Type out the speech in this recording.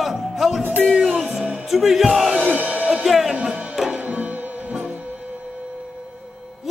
How it feels to be young again.